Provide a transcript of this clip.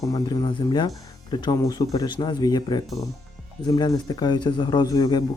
Мандрівна Земля, причому всупереч назві є приквелом. Земляни стикаються з загрозою вибуху.